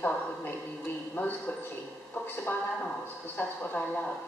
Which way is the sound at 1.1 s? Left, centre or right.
Left.